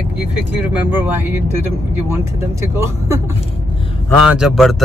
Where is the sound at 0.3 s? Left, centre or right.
Centre.